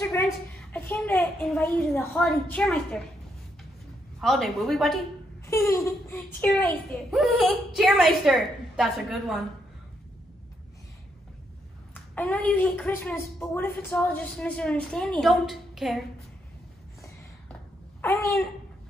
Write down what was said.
Grinch, I came to invite you to the holiday Cheermeister. Holiday wooey buddy? Cheermeister. Cheermeister! That's a good one. I know you hate Christmas, but what if it's all just a misunderstanding? Don't care. I mean,